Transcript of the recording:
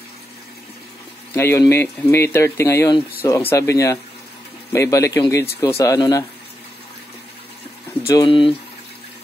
Ngayon, May 30 ngayon. So ang sabi niya, maibalik yung gauge ko sa ano na, June.